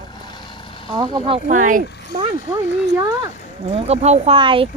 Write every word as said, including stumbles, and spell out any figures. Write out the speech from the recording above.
อ๋อกะเพราควาย บ้านค่อยมีเยอะ อ๋อกะเพราควาย